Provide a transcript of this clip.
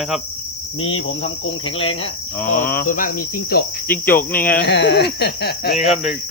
ครับ มีผมทำกรงแข็งแรงฮะ อ๋อ ก็ส่วนมากมีจิ้งจก จิ้งจกนี่ไง นี่ครับหนึ่ง